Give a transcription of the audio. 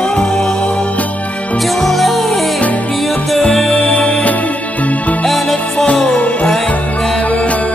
You leave, you turn, and I fall, I never.